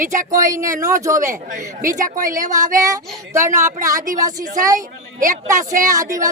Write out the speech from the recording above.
બીજા કોઈને ન જોવે, બીજા કોઈ લેવા આવે તો એનો આપણે આદિવાસી છે, એકતા છે આદિવાસી.